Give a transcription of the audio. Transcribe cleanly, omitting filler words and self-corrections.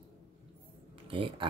Okay,